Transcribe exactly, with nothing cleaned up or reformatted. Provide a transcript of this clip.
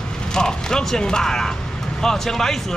吼，拢清肉啦，吼，清肉意思。